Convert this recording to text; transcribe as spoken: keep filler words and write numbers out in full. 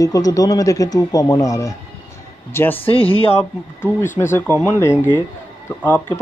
Equal to दोनों में देखें टू कॉमन आ रहा है। जैसे ही आप टू इसमें से कॉमन लेंगे तो आपके।